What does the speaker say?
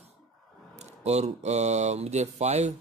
और मुझे 5।